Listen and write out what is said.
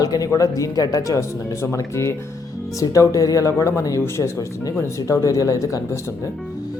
Balcony కూడా దీనికి attach వస్తుందండి. సో మనకి సిట్అవుట్ ఏరియాలో కూడా మనం యూజ్ చేసుకోవచ్చు. కొంచెం సిట్అవుట్ ఏరియాలో అయితే కనిపిస్తుంది.